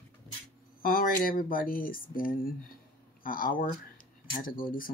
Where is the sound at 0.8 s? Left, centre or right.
Left.